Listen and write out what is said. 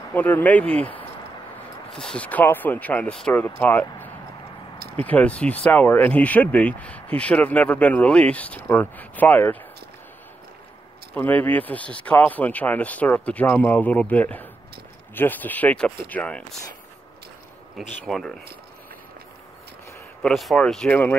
Wonder maybe this is Coughlin trying to stir the pot because he's sour, and he should be. He should have never been released or fired. But maybe if this is Coughlin trying to stir up the drama a little bit just to shake up the Giants. I'm just wondering. But as far as Jalen